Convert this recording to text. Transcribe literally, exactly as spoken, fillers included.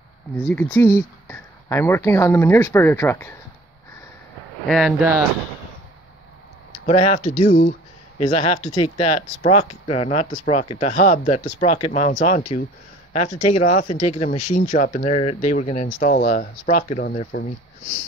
As you can see, I'm working on the manure spreader truck. And uh, what I have to do is I have to take that sprocket, uh, not the sprocket, the hub that the sprocket mounts onto. I have to take it off and take it to a machine shop, and they they were gonna install a sprocket on there for me.